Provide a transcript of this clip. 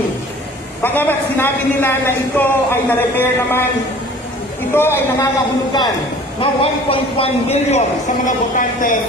Bagamat sinabi nila na ito ay na-repair naman, ito ay nangangahulugan na 1.1 million sa mga botante.